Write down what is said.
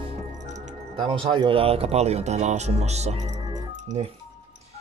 Täällä on saijoja aika paljon täällä asunnossa. Niin.